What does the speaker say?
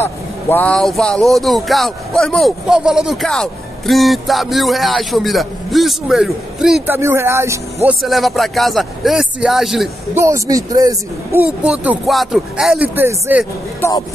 Qual o valor do carro? Ô irmão, qual o valor do carro? 30 mil reais, família. Isso mesmo, 30 mil reais você leva pra casa esse Agile 2013 1.4 LTZ top.